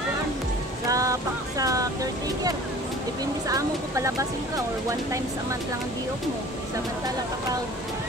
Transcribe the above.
Sa caretaker, depende sa amo kung palabasin ka or one times a month lang ang day off mo. Samantala kapag